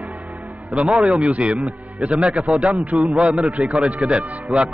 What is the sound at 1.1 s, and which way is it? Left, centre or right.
Speech, centre.